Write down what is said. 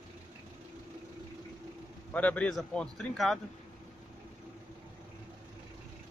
Para-brisa ponto trincado.